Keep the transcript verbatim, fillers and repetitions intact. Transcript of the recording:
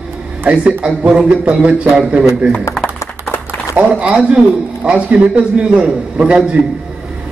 ऐसे अकबरों के तलवे चाटते बैठे हैं। और आज आज की लेटेस्ट न्यूज है प्रकाश जी।